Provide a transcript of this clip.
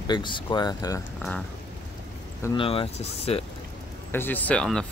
Big square here. There's nowhere to sit. As you sit on the